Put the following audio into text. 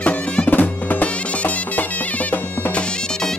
(no speech)